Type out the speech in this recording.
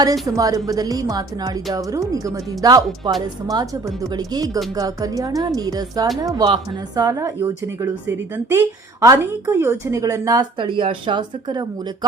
ಸಮಾರಂಭದಲ್ಲಿ ಮಾತನಾಡಿದ ಅವರು, ನಿಗಮದಿಂದ ಉಪ್ಪಾರ ಸಮಾಜ ಬಂಧುಗಳಿಗೆ ಗಂಗಾ ಕಲ್ಯಾಣ, ನೀರ ಸಾಲ, ವಾಹನ ಸಾಲ ಯೋಜನೆಗಳು ಸೇರಿದಂತೆ ಅನೇಕ ಯೋಜನೆಗಳನ್ನು ಸ್ಥಳೀಯ ಶಾಸಕರ ಮೂಲಕ.